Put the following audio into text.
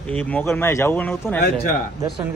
એ મોગલમાં જવાનું હતું ને એટલે દર્શન.